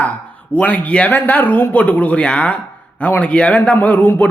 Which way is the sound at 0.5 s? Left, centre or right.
Centre.